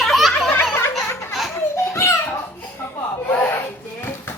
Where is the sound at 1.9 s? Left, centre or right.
Left.